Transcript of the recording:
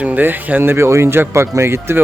Şimdi kendine bir oyuncak bakmaya gitti ve